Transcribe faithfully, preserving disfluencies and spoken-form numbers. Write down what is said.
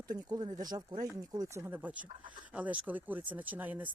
Хто ніколи не держав курей і ніколи цього не бачив. Але ж коли куриця починає нести.